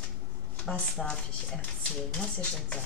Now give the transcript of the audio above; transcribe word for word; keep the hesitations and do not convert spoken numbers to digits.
Was darf ich erzählen? Was ich